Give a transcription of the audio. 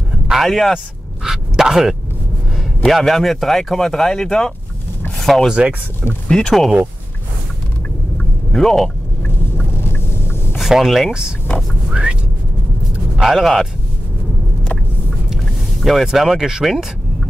Alias Stachel. Ja, wir haben hier 3,3 Liter V6 Biturbo. Ja. Vorn längs. Allrad. Ja, jetzt werden wir geschwind.